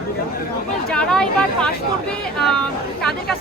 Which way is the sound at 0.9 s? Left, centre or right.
Centre.